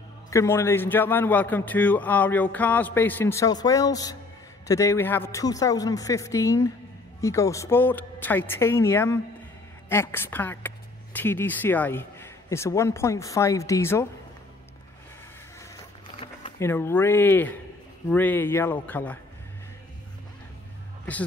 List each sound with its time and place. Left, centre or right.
0.3 s a man's voice: centre
15.7 s a sound: centre
18.1 s a man's voice: centre
21.0 s music: centre